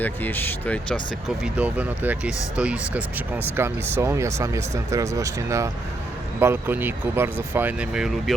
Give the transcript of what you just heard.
Jakieś tutaj czasy covidowe, no to jakieś stoiska z przekąskami są. Ja sam jestem teraz właśnie na balkoniku, bardzo fajny, mój ulubiony.